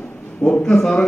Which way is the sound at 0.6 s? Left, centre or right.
Centre.